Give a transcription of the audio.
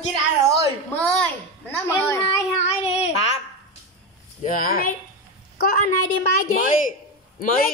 9 ai rồi? 10. Mình nói 10. Đem 2 2 đi. 8. Dạ. Có anh hai đem 3 chứ. Mấy.